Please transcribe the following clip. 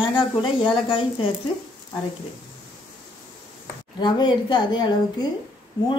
தேங்காய் கூட ஏலக்காயும் சேர்த்து அரைக்கிறேன். ரவை எடுத்து அதே அளவுக்கு 3.